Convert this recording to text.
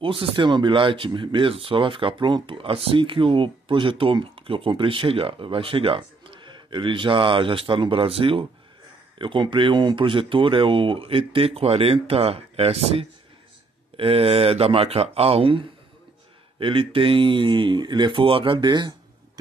O sistema Ambilight mesmo só vai ficar pronto assim que o projetor que eu comprei vai chegar. Ele já está no Brasil. Eu comprei um projetor, é o ET40S, da marca A1. Ele é Full HD,